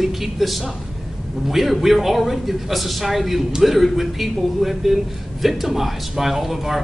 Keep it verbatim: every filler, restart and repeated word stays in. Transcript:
Keep this up. We're, we're already a society littered with people who have been victimized by all of our.